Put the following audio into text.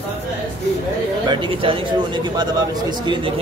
Battery की charging शुरू होने के बाद अब आप इसकी स्क्रीन देखें।